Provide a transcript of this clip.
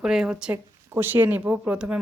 করে হচ্ছে কষিয়ে নিব। প্রথমে।